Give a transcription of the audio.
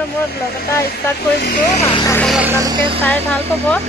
মোৰ ব্লগ এটা ষ্টাৰ্ট কৰিছোঁ, আশা কৰোঁ আপোনালোকে চাই ভাল পাব।